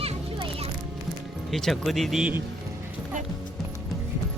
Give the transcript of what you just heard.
ही छक्कू दीदी.